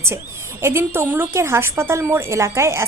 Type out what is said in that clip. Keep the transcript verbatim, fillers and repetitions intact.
এদিন তমলুকের হাসপাতাল মোড় এলাকায়।